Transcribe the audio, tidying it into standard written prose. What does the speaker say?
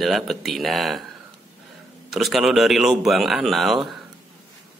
Adalah betina. Terus kalau dari lubang anal.